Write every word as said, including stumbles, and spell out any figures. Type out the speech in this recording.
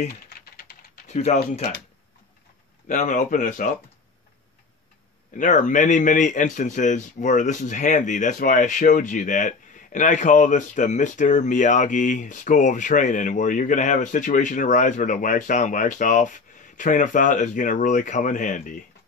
two thousand ten. Now I'm gonna open this up. And there are many, many instances where this is handy. That's why I showed you that. And I call this the Mister Miyagi School of Training, where you're gonna have a situation arise where the wax on, wax off train of thought is gonna really come in handy.